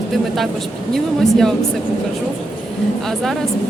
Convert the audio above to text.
Туди ми також піднімемось, я вам все покажу. А зараз